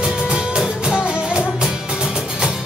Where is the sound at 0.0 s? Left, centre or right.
Centre.